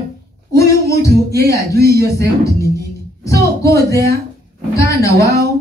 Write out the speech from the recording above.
Huyu mtu yeye ajui hiyo saved ni nini. So go there, kaa na wao.